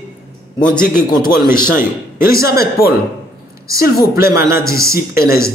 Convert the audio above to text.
Bondye gen kontwòl mechan yo. Elizabeth Paul, silvouplè mana disip NS.